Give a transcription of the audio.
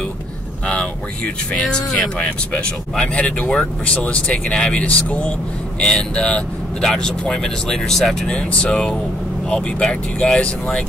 We're huge fans of Camp I Am Special. I'm headed to work. Priscilla's taking Abby to school, and the doctor's appointment is later this afternoon, so I'll be back to you guys in like